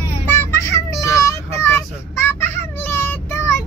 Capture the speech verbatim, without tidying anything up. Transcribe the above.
पापा हम लेट हाँ, पापा हम लेट हो।